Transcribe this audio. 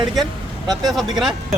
മേടിക്കാൻ പ്രത്യേകം ശ്രദ്ധിക്കണേ.